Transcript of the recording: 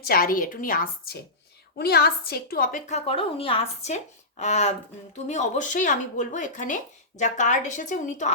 Chariot, উনি আসছে, উনি আসছে, একটু অপেক্ষা করো, উনি আসছে। তুমি অবশ্যই, আমি বলবো এখানে যা কার্ড এসেছে উনি তো।